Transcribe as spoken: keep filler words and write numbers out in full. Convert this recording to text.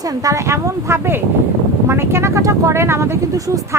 তারা এমনভাবে মানে কেনাকাটা করেন, আমাদের কিন্তু শুজ।